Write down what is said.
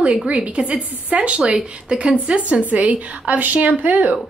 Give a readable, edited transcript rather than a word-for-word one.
Agree, because it's essentially the consistency of shampoo.